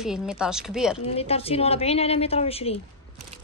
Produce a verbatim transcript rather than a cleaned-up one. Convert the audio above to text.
فيه ال métrage كبير. مترتين وربعين على متر وعشرين.